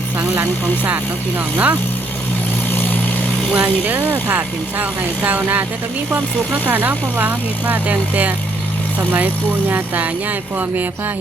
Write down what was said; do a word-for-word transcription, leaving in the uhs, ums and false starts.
ฝังหลันของศาสตร์เนาะพี่น้องเนาะ เมื่ออยู่เด้อค่ะเป็นเศร้าให้เศร้านาแต่ก็มีความสุขเนาะค่ะเนาะเพราะว่าเฮาเฮ็ดมาแต่งแต่ สมัยปู่ย่าตายายพ่อแม่พา